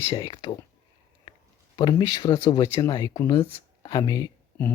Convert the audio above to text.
ऐकतो. परमेश्वराचं वचन ऐकूनच आम्ही.